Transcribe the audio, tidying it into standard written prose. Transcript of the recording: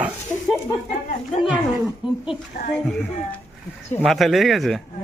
মাথায় লেগে গেছে?